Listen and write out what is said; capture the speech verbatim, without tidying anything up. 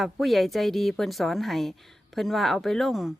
ผู้ใหญ่ใจดีเพิ่นสอนให้เพิ่นว่าเอาไปลง